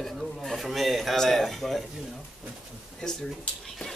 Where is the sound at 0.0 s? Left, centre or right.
Centre.